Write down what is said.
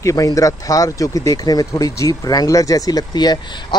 की महिंद्रा थार, जो कि देखने में थोड़ी जीप रैंगलर जैसी लगती है।